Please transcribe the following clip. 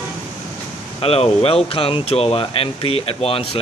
Hello, welcome to our MP Advanced.